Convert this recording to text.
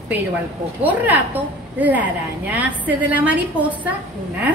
Pero al poco rato, la araña hace de la mariposa una